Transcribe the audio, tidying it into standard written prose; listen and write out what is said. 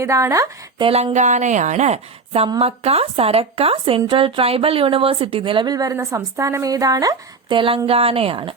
ഏതാണ്? തെലങ്കാനയാണ്. Sammakka Sarakka central tribal university നിലവിൽ വരുന്ന സംസ്ഥാനം ഏതാണ്? തെലങ്കാനയാണ്.